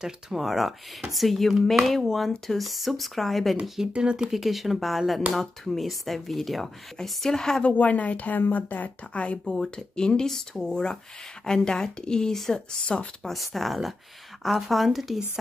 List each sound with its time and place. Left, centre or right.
0.0 s speech: centre
3.8 s speech: right
4.3 s speech: centre
7.0 s speech: centre
7.6 s speech: left
8.4 s speech: left
9.1 s speech: left
9.4 s speech: centre
9.9 s speech: left
13.2 s speech: centre